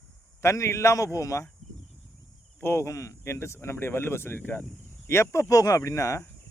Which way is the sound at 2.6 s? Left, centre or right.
Left.